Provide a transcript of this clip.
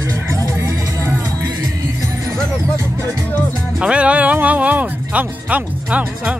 A ver los pasos prohibidos. A ver, vamos, vamos, vamos, vamos, vamos, vamos, vamos.